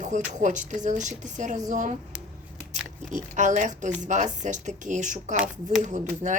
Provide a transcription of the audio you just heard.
Хоч хочете залишитися разом, але хтось з вас все ж таки шукав вигоду, знаєте.